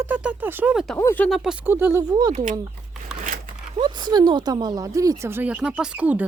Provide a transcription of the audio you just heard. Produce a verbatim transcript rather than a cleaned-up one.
Та-та-та, що ви там? Ой, вже напаскудили воду. Он. От свинота мала. Дивіться вже, як напаскудили.